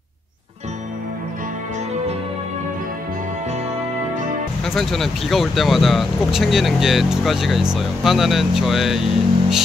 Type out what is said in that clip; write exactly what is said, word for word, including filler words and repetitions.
항상 저는 비가 올 때마다 꼭 챙기는 게 두 가지가 있어요. 하나는 저의 이